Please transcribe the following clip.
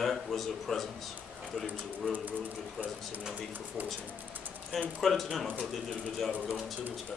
Zach was a presence. I thought he was a really, really good presence in that 8 for 14. And credit to them, I thought they did a good job of going to those guys.